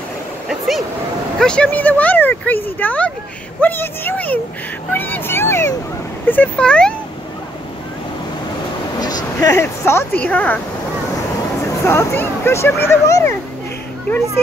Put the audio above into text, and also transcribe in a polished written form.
Let's see. Go show me the water, crazy dog. What are you doing? What are you doing? Is it fun? It's salty, huh? Is it salty? Go show me the water. You want to see?